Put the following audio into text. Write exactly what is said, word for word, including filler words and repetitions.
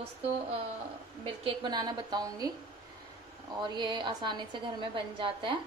दोस्तों milk cake बनाना बताऊंगी और ये आसानी से घर में बन जाता है।